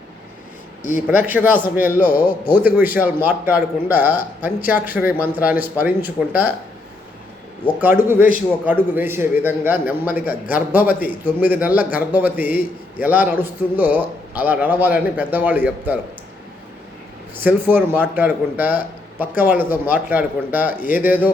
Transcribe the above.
ఈ ప్రదక్షిణా సమయంలో భౌతిక విషయాలు మాట్లాడకుండా పంచాక్షరి మంత్రాన్ని స్మరించుకుంటా ఒక అడుగు వేసి ఒక అడుగు వేసే విధంగా నెమ్మదిగా గర్భవతి 9 నెలల గర్భవతి ఎలా నడుస్తుందో అలా నడవాలని పెద్దవాళ్ళు చెప్తారు. సెల్ ఫోన్ మాట్లాడుకుంటా, పక్క వాళ్ళతో మాట్లాడుకుంటా, ఏదేదో.